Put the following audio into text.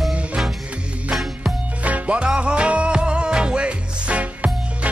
But I always.